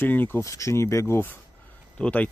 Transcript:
Silników, skrzyni biegów. Tutaj.